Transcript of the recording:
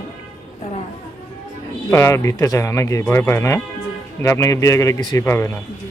তারা তারা আর ভিড়তে চায় না নাকি, ভয় পায় না? জি। যে আপনাকে বিয়ে করে কিছুই পাবে না। জি।